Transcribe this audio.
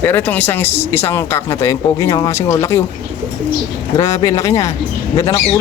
Pero itong isang cock na to, yung pogi niya, mga singko, laki oh. Grabe, laki niya. Ganda ng kulay.